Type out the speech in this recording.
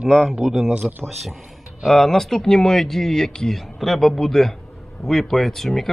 Одна буде на запасі. А наступні мої дії які? Треба буде випаяти цю.